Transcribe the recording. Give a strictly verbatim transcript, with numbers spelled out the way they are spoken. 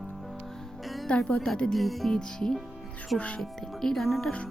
তারপর তাতে দিয়ে দিয়েছি সর্ষের তেল। এই রান্নাটা।